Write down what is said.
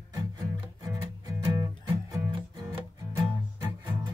(no speech)